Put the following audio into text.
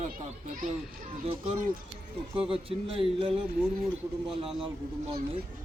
ప్రతి ఒక్కరు ఒక్కొక్క చిన్న ఇళ్లలో 3-3 కుటుంబాలు, 4-4 కుటుంబాలు ఉన్నాయి.